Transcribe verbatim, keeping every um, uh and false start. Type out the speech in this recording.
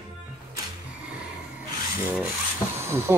So.